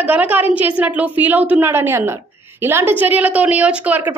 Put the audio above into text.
ఘనకార్యం చేసినట్లు ఫీల్ అవుతున్నాడని అన్నారు. ఇలాంటి చర్యలతో నియోజకవర్గ